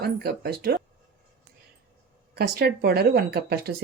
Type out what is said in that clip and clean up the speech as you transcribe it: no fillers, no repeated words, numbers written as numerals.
1 ಕಪ್ಪಷ್ಟು, custard powder 1 ಕಪ್ಪಷ್ಟು.